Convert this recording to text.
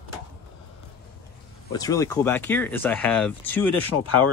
What's really cool back here is I have two additional power